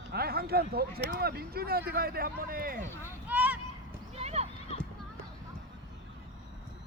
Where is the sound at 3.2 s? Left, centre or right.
Centre.